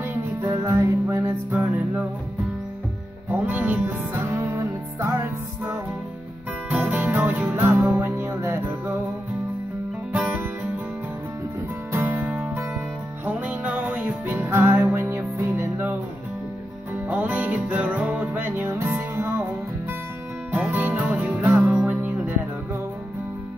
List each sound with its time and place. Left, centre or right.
0.0 s music: right
0.7 s music: right
1.2 s music: right
3.3 s music: right
6.7 s music: centre; by 8.7 s right
10.2 s music: centre
11.9 s music: right
17.1 s music: centre
20.5 s music: centre